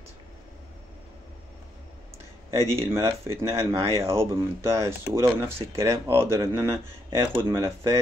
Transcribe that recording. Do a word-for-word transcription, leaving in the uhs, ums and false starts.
ادي الملف اتنقل معايا اهو بمنتهى السهولة. ونفس الكلام أقدر ان أنا اخد ملفات.